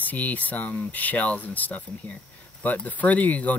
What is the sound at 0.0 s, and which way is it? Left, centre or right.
Speech, left.